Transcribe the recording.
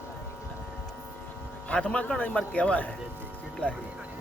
હાથમાં ગણ, મારે કહેવા હે કેટલા છે.